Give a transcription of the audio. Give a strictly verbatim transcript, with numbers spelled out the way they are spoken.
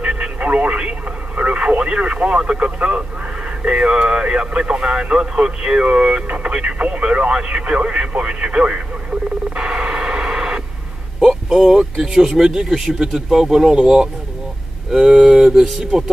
D'une boulangerie, le Fournil, je crois, un truc comme ça. Et, euh, et après, t'en as un autre qui est euh, tout près du pont, mais alors un Super U, j'ai pas vu de Super U. Oh oh, quelque chose me dit que je suis peut-être pas au bon endroit. Euh, ben si, pourtant.